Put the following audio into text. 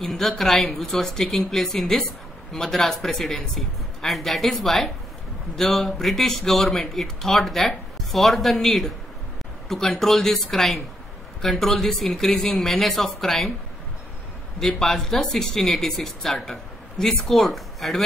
In the crime which was taking place in this Madras Presidency. And that is why the British government, it thought that for the need to control this crime, control this increasing menace of crime, they passed the 1686 Charter. This court,